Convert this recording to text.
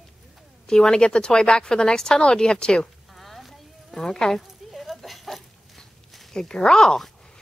Do you want to get the toy back for the next tunnel, or do you have two? Okay. Good girl.